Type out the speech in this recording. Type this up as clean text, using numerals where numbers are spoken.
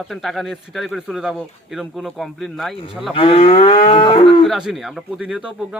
টাকা নিয়ে সিটারি করে চলে যাবো, এরকম কোনো কমপ্লেন নাই ইনশাল্লাহ। আমরা হঠাৎ করে আসিনি, আমরা প্রতিনিয়ত প্রোগ্রাম।